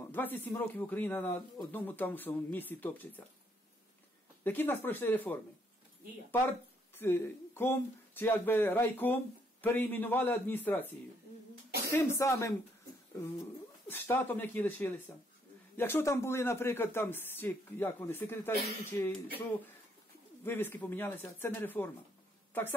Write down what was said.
27 років Україна на одному тому самому місці топчеться. Які в нас пройшли реформи? Партком чи якби райком переіменували адміністрацію. Тим самим штатом, які лишилися. Якщо там були, наприклад, там, чи, як вони, секретарі, чи що, вивіски помінялися, це не реформа. Так.